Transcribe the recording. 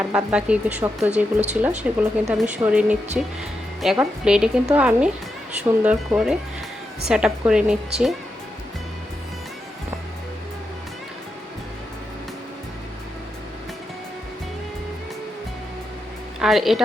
বাদ বাকি শক্ত যেগুলো ছিল সেগুলো কিন্তু আমি সরিয়ে নিচ্ছি। এখন প্লেটে কিন্তু আমি সুন্দর করে সেট আপ করে নিচ্ছি। আর এটা